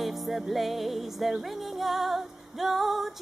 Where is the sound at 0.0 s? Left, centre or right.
Centre.